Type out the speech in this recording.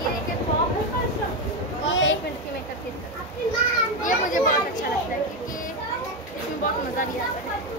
ये देखिए pop, pop एक मिनट की मैं करती हूँ। ये मुझे बहुत अच्छा लगता है क्योंकि इसमें बहुत मज़ा भी आता है।